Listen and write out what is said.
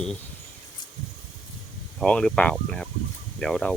ท้องหรือเปล่านะครับ เดี๋ยวเรา